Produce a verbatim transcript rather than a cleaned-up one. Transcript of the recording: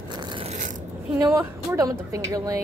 You know what? We're done with the fingerling.